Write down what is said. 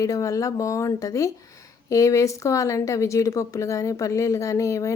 వేయడం వల్ల బాగుంటుంది. ఏ వేసుకోవాలంటే అవి జీడిపప్పులు కానీ పల్లీలు కానీ ఏవైనా.